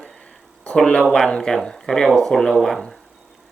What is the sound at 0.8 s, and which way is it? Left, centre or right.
Speech, centre.